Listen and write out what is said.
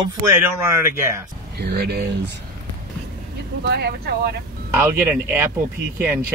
Hopefully I don't run out of gas. Here it is. You can go ahead with your order. I'll get an apple pecan.